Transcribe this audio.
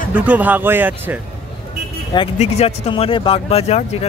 দুটো ভাগ হয়ে যাচ্ছে, একদিক যাচ্ছে তোমাদের বাগবাজার, যেটা